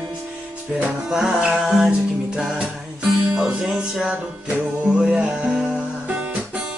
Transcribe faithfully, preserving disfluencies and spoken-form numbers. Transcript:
Esperar na paz o que me traz a ausência do teu olhar.